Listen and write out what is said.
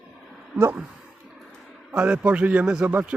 No, ale pożyjemy, zobaczymy.